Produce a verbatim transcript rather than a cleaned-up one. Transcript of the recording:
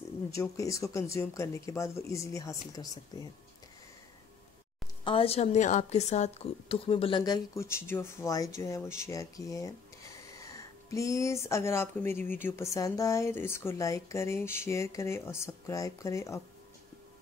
जो कि इसको कंज्यूम करने के बाद वो इजीली हासिल कर सकते हैं। आज हमने आपके साथ तुख्म बलंगा की कुछ जो फ़वाइद जो है वो शेयर किए हैं। प्लीज़ अगर आपको मेरी वीडियो पसंद आए तो इसको लाइक करें, शेयर करें और सब्सक्राइब करें और।